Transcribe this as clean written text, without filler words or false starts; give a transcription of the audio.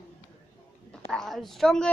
Stronger.